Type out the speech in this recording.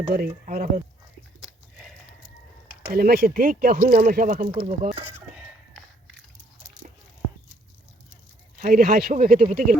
ধরে আবার আবার তাহলে মাসে দেখ কে হুন মাসে আবার কাম করবো গো। হাই রে হাই, শোকে খেতে পুঁতে গেল।